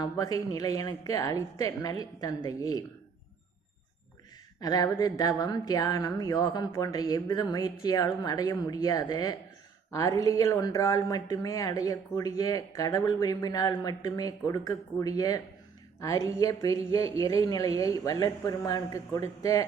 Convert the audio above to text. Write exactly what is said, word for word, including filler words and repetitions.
அவ்வகை நிலையெனக்கு அளித்த நல் தந்தையே. அதாவது தவம், தியானம், யோகம் போன்ற எவ்வித முயற்சியாலும் அடைய முடியாத, அருளியல் ஒன்றால் மட்டுமே அடையக்கூடிய, கடவுள் விரும்பினால் மட்டுமே கொடுக்கக்கூடிய அரிய பெரிய இறைநிலையை வள்ளற்பெருமானுக்கு கொடுத்த.